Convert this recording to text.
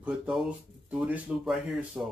Put those through this loop right here. So.